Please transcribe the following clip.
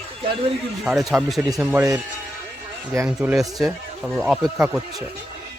26.5শে ডিসেম্বরের গ্যাং চলে এসছে, সব অপেক্ষা করছে।